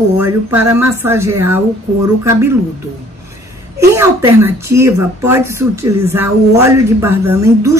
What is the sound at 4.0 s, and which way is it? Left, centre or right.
Speech, centre.